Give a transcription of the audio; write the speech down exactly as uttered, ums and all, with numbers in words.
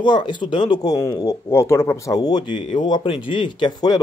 Estudando com o, o autor da própria saúde, eu aprendi que a folha do